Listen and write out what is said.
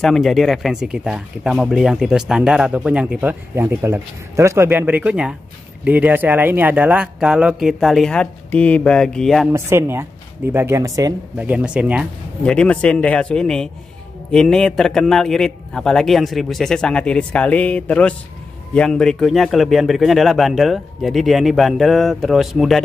Menjadi referensi kita. Kita mau beli yang tipe standar ataupun yang tipe Lux. Terus kelebihan berikutnya di Daihatsu Ayla ini adalah kalau kita lihat di bagian mesin ya, di bagian mesinnya. Jadi mesin Daihatsu ini terkenal irit, apalagi yang 1000 cc sangat irit sekali. Terus yang berikutnya, kelebihan berikutnya adalah bandel. Jadi dia ini bandel, terus mudah.